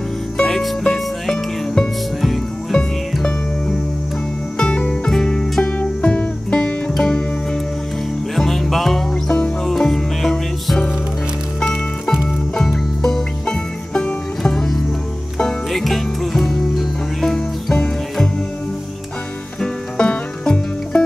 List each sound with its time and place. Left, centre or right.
0.4 s music: centre
4.6 s music: centre
5.6 s music: left
12.3 s music: centre
19.6 s music: centre